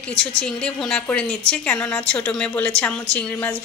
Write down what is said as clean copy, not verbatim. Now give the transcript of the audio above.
কিছু চিংড়ি ভুনা করে নিচ্ছি, কেননা ছোটো মেয়ে বলেছে আম্মু চিংড়ি মাছ।